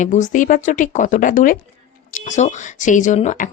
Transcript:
বুঝতেই পারছো ঠিক কতটা দূরে। সো সেই জন্য।